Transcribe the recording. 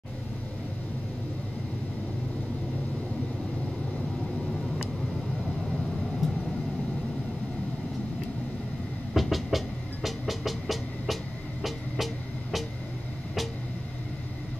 (no speech)